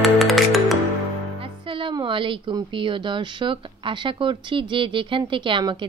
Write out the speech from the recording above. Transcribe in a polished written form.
আসসালামু আলাইকুম প্রিয় দর্শক, আশা করছি যে যেখান থেকে আমাকে